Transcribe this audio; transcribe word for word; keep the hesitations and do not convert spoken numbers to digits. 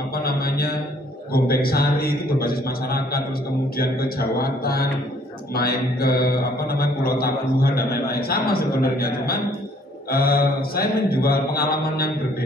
Apa namanya, Gombeng Sari itu berbasis masyarakat, terus kemudian ke Jawatan, main ke apa namanya Pulau Tabuhan dan lain-lain. Sama sebenarnya, cuman eh, saya menjual pengalaman yang berbeda.